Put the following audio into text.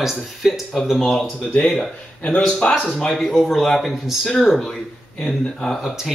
The fit of the model to the data. And those classes might be overlapping considerably in obtaining.